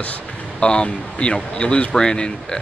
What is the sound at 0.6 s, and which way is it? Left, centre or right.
Speech, left.